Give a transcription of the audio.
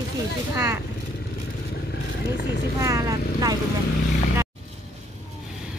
45 ອັນນີ້ 45 ລະໄລ່ເປັນຫຍັງ?